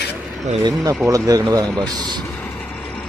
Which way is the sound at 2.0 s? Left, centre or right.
Right.